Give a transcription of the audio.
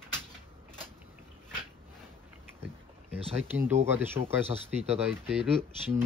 はい、最近動画で紹介させていただいている新